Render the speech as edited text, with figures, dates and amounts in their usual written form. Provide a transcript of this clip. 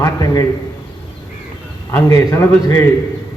மாற்றங்கள், அங்கே சிலபஸ்கள்.